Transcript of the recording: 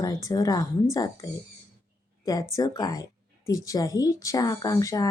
करायचं राहून जातंय त्याचं काय? तिच्याही इच्छा आकांक्षा.